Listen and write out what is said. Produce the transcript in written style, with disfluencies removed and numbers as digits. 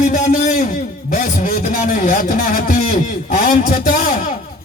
સુવિધા નહીં, બસ વેદના ને યાતના હતી. આમ છતાં.